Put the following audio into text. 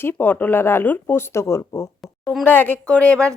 পটল আর আলুর পোস্ত করব। তোমরা এক এক করে এবার।